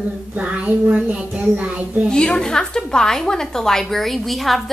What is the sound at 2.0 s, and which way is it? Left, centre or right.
A woman's voice, centre.